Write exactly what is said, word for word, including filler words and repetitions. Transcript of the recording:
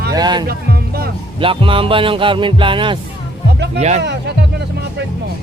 Yan. Black Mamba. Black Mamba ng Carmen Planas. Oh, Black Mamba, Yan. Shoutout mo na sa mga friends mo.